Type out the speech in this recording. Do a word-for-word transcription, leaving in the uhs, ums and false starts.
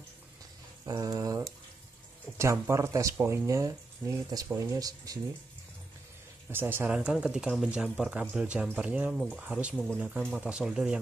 eh, jumper test pointnya. Ini test pointnya di sini. Nah, saya sarankan ketika menjumper kabel jumpernya harus menggunakan mata solder yang